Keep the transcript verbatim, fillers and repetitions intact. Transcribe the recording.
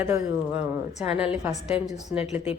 ఛానల్ని first time చూస్తున్నట్లయితే.